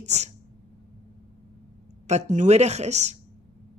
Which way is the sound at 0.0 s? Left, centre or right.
Right.